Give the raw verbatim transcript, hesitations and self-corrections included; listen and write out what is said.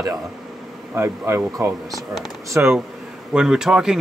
I, I will call this. All right. So when we're talking